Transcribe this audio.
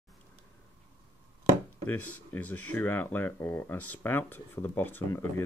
This is a shoe outlet or a spout for the bottom of your